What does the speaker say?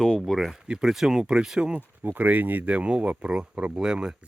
Стовбури. І при цьому при всьому в Україні йде мова про проблеми.